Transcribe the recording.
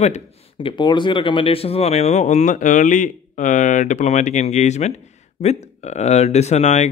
പറ്റും. Okay, policy recommendations എന്ന് പറയുന്നത് ഒന്ന് early diplomatic engagement with Dissanayake.